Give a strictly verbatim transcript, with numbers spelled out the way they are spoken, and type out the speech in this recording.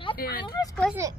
And I'm gonna squish it.